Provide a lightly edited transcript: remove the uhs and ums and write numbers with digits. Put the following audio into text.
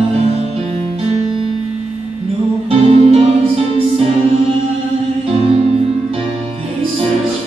No hope was in sight. They searched.